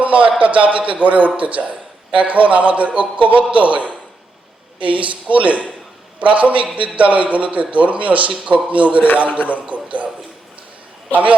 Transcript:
একটা জাতিতে গড়ে উঠতে চায়। এখন আমাদের ঐক্যবদ্ধ হয়ে এই স্কুলে, প্রাথমিক বিদ্যালয়গুলোতে ধর্মীয় শিক্ষক নিয়োগের এই আন্দোলন করতে হবে। আমি।